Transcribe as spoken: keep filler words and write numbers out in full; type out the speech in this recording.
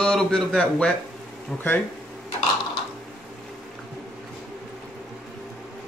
Little bit of that wet, okay?